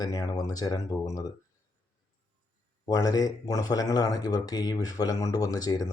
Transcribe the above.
തന്നെയാണ് വന്നു ചേരാൻ പോകുന്നത്. വളരെ ഗുണഫലങ്ങളാണ് ഇവർക്ക് ഈ വിഷുഫലം കൊണ്ട് വന്നു ചേരുന്നത്.